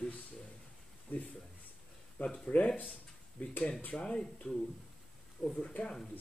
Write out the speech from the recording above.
This difference. But perhaps we can try to overcome this.